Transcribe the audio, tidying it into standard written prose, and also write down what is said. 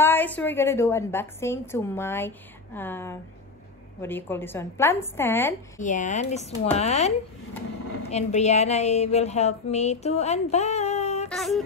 Guys, we're gonna do unboxing to my what do you call this one? Plant stand. Yeah, this one. And Brianna will help me to unbox.